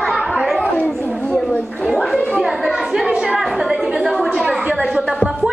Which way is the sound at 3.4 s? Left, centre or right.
Centre.